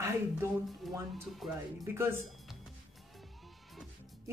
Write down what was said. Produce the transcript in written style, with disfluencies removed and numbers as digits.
I don't want to cry because